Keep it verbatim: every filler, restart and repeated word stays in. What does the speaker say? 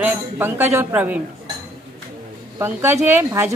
पंकज और प्रवीण। पंकज है भाजपा।